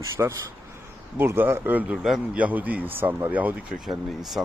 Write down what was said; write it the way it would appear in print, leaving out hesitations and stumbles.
Burada öldürülen Yahudi insanlar, Yahudi kökenli insanlar.